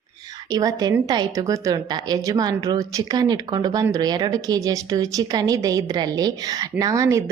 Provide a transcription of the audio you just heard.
ಇವತ್ತೆಂತಾಯಿತು ಗೊತ್ತುಂಟಾ? ಯಜಮಾನರು ಚಿಕನ್ ಇಟ್ಕೊಂಡು ಬಂದರು. 2 ಕೆಜಿಯಷ್ಟು ಚಿಕನ್ ಇದೆ ಇದರಲ್ಲಿ. ನಾನಿದು.